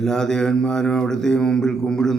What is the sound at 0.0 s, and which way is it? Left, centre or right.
Speech, centre.